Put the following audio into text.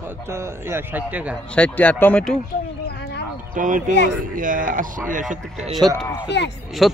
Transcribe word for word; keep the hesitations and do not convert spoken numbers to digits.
তো ইয়া ষাট টাকা। ষাট টাকা। আর টমেটো? টমেটো ইয়া আশি, ইয়া সত্তর টাকা। সত্তর।